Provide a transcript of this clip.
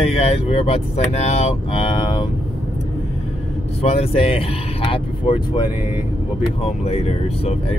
Hey guys, we're about to sign out. Just wanted to say happy 420. We'll be home later, so if